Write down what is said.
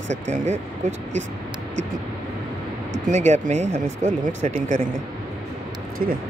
सकते होंगे कुछ इतने गैप में ही हम इसको लिमिट सेटिंग करेंगे, ठीक है।